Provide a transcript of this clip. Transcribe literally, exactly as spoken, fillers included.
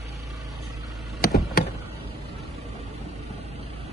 (no speech)